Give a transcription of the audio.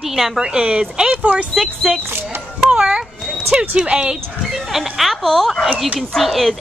Number is 84664228. And Apple, as you can see, is